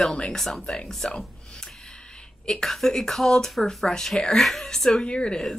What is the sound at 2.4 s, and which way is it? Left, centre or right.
Speech, centre.